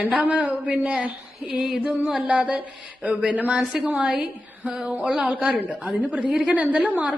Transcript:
രണ്ടാമത് പിന്നെ ഈ ഇതൊന്നും അല്ലാതെ പിന്നെ മാനസികമായി ഉള്ള ആൾക്കാരുണ്ട്. അതിന് പ്രതികരിക്കാൻ എന്തെല്ലാം മാർഗം.